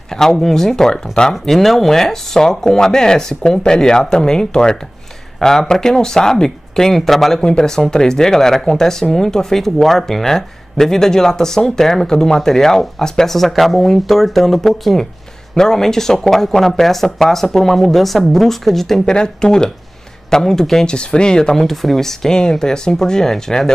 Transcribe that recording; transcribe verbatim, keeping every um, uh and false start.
Alguns entortam, tá? E não é só com o A B S, com o P L A também entorta. Ah, para quem não sabe, quem trabalha com impressão três D, galera, acontece muito o efeito warping, né? Devido à dilatação térmica do material, as peças acabam entortando um pouquinho. Normalmente isso ocorre quando a peça passa por uma mudança brusca de temperatura. Tá muito quente, esfria, tá muito frio, esquenta e assim por diante, né?